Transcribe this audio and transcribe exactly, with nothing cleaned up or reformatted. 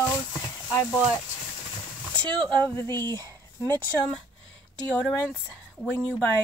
I bought two of the Mitchum deodorants. When you buy